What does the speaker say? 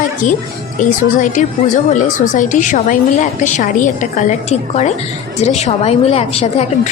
কি, এই সোসাইটির পুজো হলে সোসাইটির সবাই মিলে একটা শাড়ি, একটা কালার ঠিক করে, যেটা সবাই মিলে একসাথে একটা।